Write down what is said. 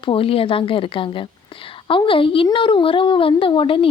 போலியாக தாங்க இருக்காங்க. அவங்க இன்னொரு உறவு வந்த உடனே.